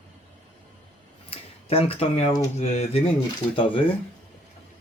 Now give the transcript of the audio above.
Ten, kto miał wymiennik płytowy,